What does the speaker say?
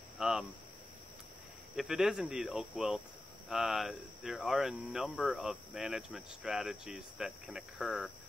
If it is indeed oak wilt, there are a number of management strategies that can occur.